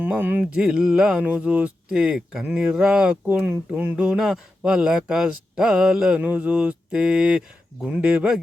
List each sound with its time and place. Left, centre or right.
0.0 s a sound: right
0.5 s speech: centre
3.2 s speech: right
3.9 s speech: centre
6.1 s speech: right